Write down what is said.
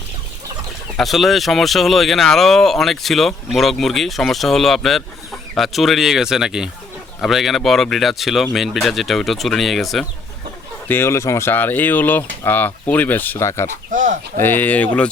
আসলে সমস্যা হলো এখানে আরও অনেক ছিল মোরগ মুরগি, সমস্যা হলো আপনার চুরে নিয়ে গেছে নাকি। আপনার এখানে বড় ব্রিডার ছিল, মেইন ব্রিডার যেটা, ওইটা চুরে নিয়ে গেছে। তো এই হলো সমস্যা। আর এই হলো পরিবেশ রাখার, এগুলো।